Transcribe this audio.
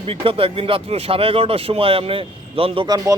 বিখ্যাত। একদিন রাত্র 11:30টার সময় আপনি যখন দোকান বন্ধ।